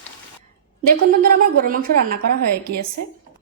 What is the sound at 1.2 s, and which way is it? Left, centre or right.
Speech, right.